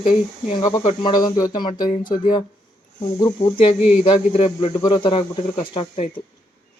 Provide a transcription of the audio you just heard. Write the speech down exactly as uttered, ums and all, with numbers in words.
ಕೈ ಹೆಂಗಪ್ಪ ಕಟ್ ಮಾಡೋದು ಅಂತ ಯೋಚನೆ ಮಾಡ್ತಾಯಿದ್ದೀನಿ. ಸದ್ಯ ಉಗುರು ಪೂರ್ತಿಯಾಗಿ ಇದಾಗಿದ್ದರೆ, ಬ್ಲಡ್ ಬರೋ ಥರ ಆಗಿಬಿಟ್ಟಿದ್ರೆ ಕಷ್ಟ ಆಗ್ತಾಯಿತ್ತು.